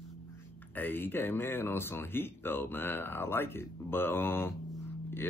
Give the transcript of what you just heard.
Hey, he came in on some heat though, man. I like it. But yeah.